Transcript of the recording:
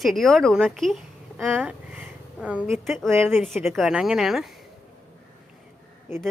ചെടിയോട് ഉണക്കി വിത്ത് വേർതിരിച്ചെടുക്കുകയാണ്. അങ്ങനെയാണ് ഇത്.